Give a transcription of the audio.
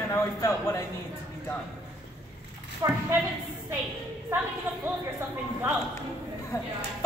I already felt what I needed to be done. For heaven's sake, stop making a fool of yourself and go.